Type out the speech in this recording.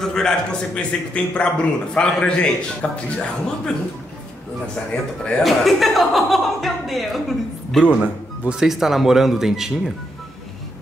Verdade, consequência que tem pra Bruna. Fala pra gente. Capricha, arruma uma pergunta lazarenta pra ela. Oh, meu Deus. Bruna, você está namorando o Dentinho?